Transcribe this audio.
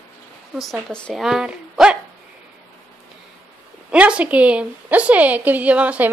Vamos a pasear. ¡Ué! No sé qué vídeo vamos a